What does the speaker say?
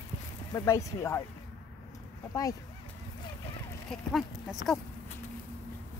Bye-bye, sweetheart. Bye-bye. Okay, come on. Let's go.